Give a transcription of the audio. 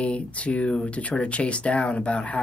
To sort of chase down about how.